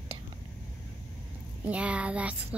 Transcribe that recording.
Yeah, that's